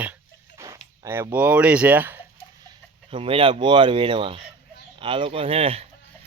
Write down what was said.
અહીંયા બોવડી છે, મીડા બોર વીણવા આ લોકો છે ને.